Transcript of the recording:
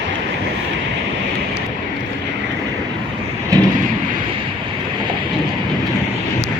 (no speech)